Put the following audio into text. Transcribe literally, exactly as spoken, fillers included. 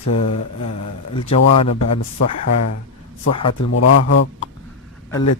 الجوانب عن الصحة، صحة المراهق اللي.